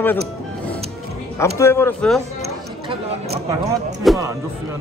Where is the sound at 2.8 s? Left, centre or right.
Centre.